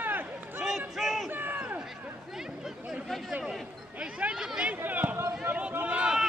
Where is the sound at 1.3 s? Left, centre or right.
Right.